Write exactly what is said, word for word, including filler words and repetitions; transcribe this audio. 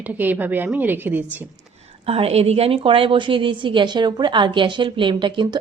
এটাকে এইভাবে আমি রেখে দিচ্ছি। আর এদিকে আমি কড়াই বসিয়ে দিয়েছি গ্যাসের উপরে, আর গ্যাসের ফ্লেমটা কিন্তু